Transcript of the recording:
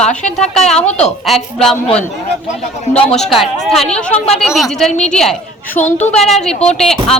বাসের ধাক্কায় আহত এক ব্রাহ্মণ। নমস্কার, স্থানীয় সংবাদে ডিজিটাল মিডিয়ায় সন্তু বেড়ার রিপোর্টে।